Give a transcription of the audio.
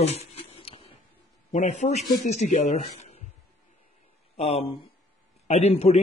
When I first put this together, I didn't put